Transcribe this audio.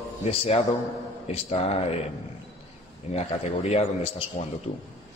Deseado está en la categoría donde estás jugando tú.